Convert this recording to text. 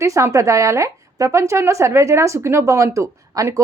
సాంప్రదాయాలే. ప్రపంచంలో సర్వేజన సుఖినో భవంతు అని.